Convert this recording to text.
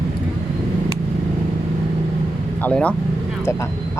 เอาเลยเนาะ จ่ายตังค์